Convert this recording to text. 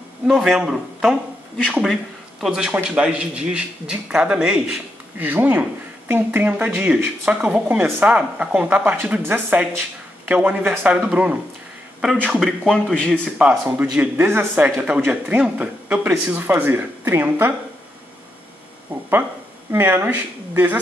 Novembro. Então, descobri todas as quantidades de dias de cada mês. Junho tem 30 dias, só que eu vou começar a contar a partir do 17, que é o aniversário do Bruno. Para eu descobrir quantos dias se passam do dia 17 até o dia 30, eu preciso fazer 30 menos 17.